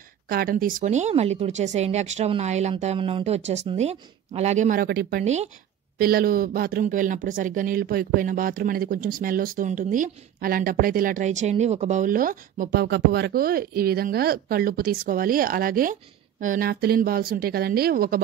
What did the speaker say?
Cotton తీసుకొని మళ్ళీ తుడిచేసేయండి. Extra ఉన్న ఆయిల్ అంతా ఏమన్నా ఉంటే వచ్చేస్తుంది. అలాగే మరొకటి ఇప్పండి, పిల్లలు బాత్రూమ్కి వెళ్ళినప్పుడు సరిగ్గా నీళ్లు పోయకపోయిన బాత్రూమ్ అనేది కొంచెం స్మెల్ వస్తూ ఉంటుంది. అలాంటప్పుడైతే ఇలా ట్రై చేయండి. ఒక బౌల్లో 3/4 కప్పు వరకు ఈ విధంగా కళ్ళుప్పు తీసుకోవాలి. అలాగే నాఫ్తలిన్ బాల్స్ ఉంటాయి కదండి, ఒక